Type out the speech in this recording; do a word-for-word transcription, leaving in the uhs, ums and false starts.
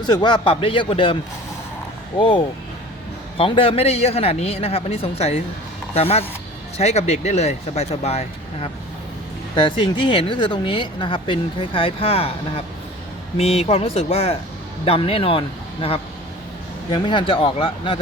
รู้สึกว่าปรับได้เยอะกว่าเดิม โอ้ ของเดิมไม่ได้เยอะขนาดนี้นะครับ อันนี้สงสัยสามารถใช้กับเด็กได้เลยสบายๆนะครับ แต่สิ่งที่เห็นก็คือตรงนี้นะครับ เป็นคล้ายๆผ้านะครับ มีความรู้สึกว่าดำแน่นอนนะครับ ยังไม่ทันจะออกละน่าจะ